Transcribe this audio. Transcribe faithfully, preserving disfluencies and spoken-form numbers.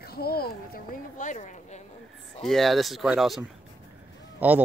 Hole with a ring of light around it. Yeah, this is quite awesome. All the